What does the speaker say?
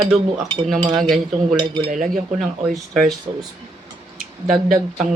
Adobo ako ng mga ganitong gulay-gulay. Lagyan ko ng oyster sauce. Dagdag pang.